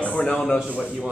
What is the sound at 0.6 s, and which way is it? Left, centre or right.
Speech, right.